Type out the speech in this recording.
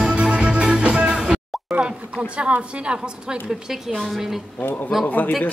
Quand on tire un fil, après on se retrouve avec le pied qui est emmêlé. On va arriver.